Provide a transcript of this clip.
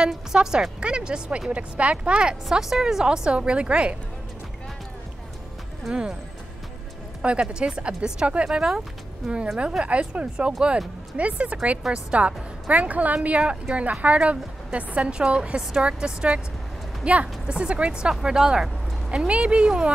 And soft serve, kind of just what you would expect, but soft serve is also really great. Oh, I've got the taste of this chocolate in my mouth. It makes the ice cream so good. This is a great first stop. Gran Colombia, you're in the heart of the Central Historic District. Yeah, this is a great stop for $1. And maybe you want